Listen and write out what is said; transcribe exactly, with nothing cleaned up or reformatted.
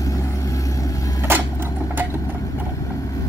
(no speech)